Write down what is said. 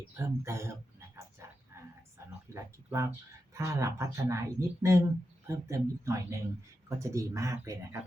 เพิ่มเติมนะครับจาก สนพิรัตน์คิดว่าถ้าเราพัฒนาอีกนิดนึง เพิ่มเติมอีกหน่อยหนึ่งก็จะดีมากเลยนะครับ